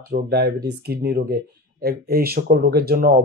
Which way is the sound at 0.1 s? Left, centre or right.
Right.